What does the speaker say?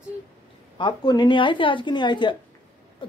आपको निन्नी आई थी आज की नहीं आई थी?